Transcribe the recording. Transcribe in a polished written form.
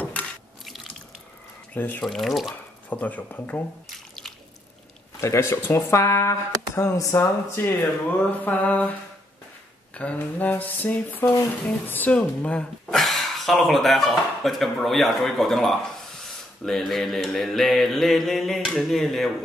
这些小羊肉啊，放到小盘中，来点小葱花，葱上揭罗发，看那西风一走嘛。哈喽哈喽，大家好，我天不容易啊，终于搞定了。来来来来来来来来来来来，